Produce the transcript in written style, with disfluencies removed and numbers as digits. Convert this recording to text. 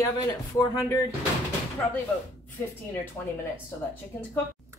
Oven at 400, probably about 15 or 20 minutes till that chicken's cooked.